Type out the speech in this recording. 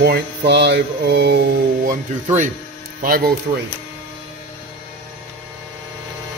0.50123, 503.